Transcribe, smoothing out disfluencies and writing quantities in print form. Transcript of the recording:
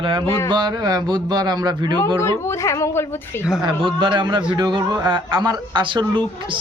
বুধবার আমরা ভিডিও করব। মঙ্গল বুধ, হ্যাঁ মঙ্গল বুধ ফ্রি। হ্যাঁ, বুধবারে আমরা ভিডিও করব। আমার আসল লুক।